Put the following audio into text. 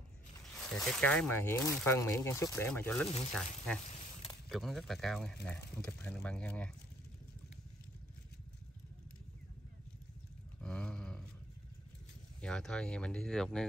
Thì cái mà Hiển phân miễn sản xuất để mà cho lính Hiển xài ha. Chuẩn nó rất là cao nha. Nè, chụp hình bằng nhau nha. Rồi thôi thì mình đi tiếp tục.